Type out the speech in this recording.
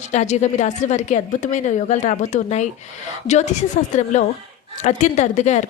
రాజయోగం ఈ రాశి వారికి అద్భుతమైన యోగాలు రాబోతున్నాయి. జ్యోతిష శాస్త్రంలో అత్యంత అరుదుగా.